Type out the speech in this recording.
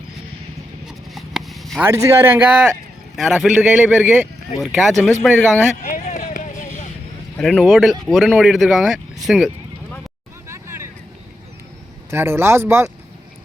அடிச்சுக்காரு அங்கே. நேராக ஃபீல்டர் கையிலே போயிருக்கு. ஒரு கேட்சை மிஸ் பண்ணியிருக்காங்க. ரெண்டு ஓடு, ஒரு ரன் ஓடி எடுத்திருக்காங்க. சிங்கிள். தேர்ட் ஒரு லாஸ்ட் பால்.